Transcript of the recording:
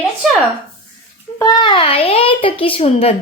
এনেছো? বাহ, এই তো কি সুন্দর।